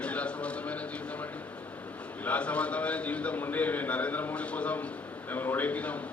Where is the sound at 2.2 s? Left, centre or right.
Centre.